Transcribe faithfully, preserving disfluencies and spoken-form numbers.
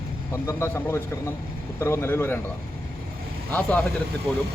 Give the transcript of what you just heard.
പന്ത്രണ്ടാം ശമ്പള പരിഷ്കരണം ഉത്തരവ് നിലവിൽ വരേണ്ടതാണ്. ആ സാഹചര്യത്തിൽ പോലും.